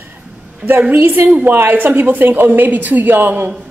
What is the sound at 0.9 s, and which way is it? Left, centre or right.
A woman's voice, right.